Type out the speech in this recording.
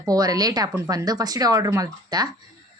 ಪೋವರೆ late ಆಪುಂಡು ಪಂದ್ first order ಮಲ್ತ.